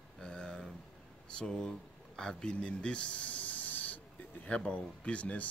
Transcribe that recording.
So I've been in this herbal business.